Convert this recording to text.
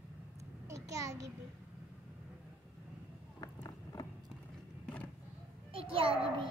एक आगे भी, एक आगे भी।